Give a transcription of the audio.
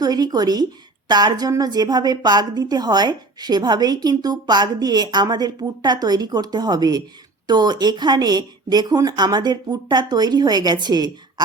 তৈরি করি তার জন্য যেভাবে পাক দিতে হয় সেভাবেই কিন্তু পাক দিয়ে আমাদের পুরটা তৈরি করতে হবে। তো এখানে দেখুন আমাদের পুরটা তৈরি হয়ে গেছে।